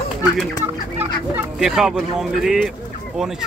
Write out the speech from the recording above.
Bugün dekabrın 11-i 12.